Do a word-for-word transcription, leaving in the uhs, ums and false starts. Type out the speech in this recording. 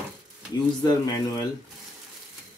User manual.